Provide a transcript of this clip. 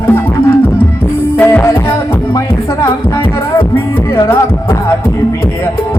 แต่แล้วทำไมสนามใจรักพี่รักมากี่ปี